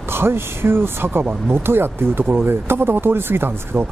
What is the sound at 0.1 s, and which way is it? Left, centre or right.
Speech, right.